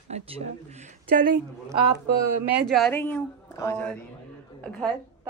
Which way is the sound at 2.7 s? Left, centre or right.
Centre.